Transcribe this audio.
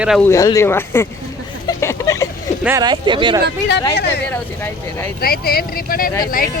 પહેરાવવું હલ્દીમાં. ના, રાતે પહેરાવ, રાતે પહેરાવશે, રાતે, રાતે. રાતે એન્ટ્રી પડે ને લાઈટ.